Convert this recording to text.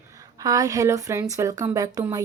Hi, hello friends, welcome back to my.